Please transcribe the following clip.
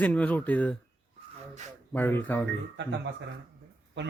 Cinema shoot ചെയ്തത് മഴവിൽക്കാവടി. തട്ടം ഭാസ്കരൻ.